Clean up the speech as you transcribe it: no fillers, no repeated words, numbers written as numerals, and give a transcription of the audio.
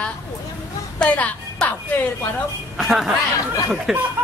Đây là bảo kê quán ốc. Ok.